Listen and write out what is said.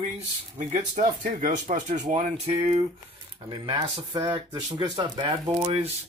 I mean, good stuff too. Ghostbusters 1 and 2. I mean, Mass Effect. There's some good stuff. Bad Boys.